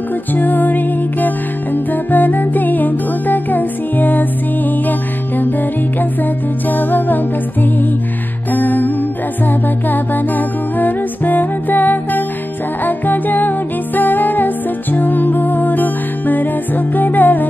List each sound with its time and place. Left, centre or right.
0.3 s music: left
6.7 s music: left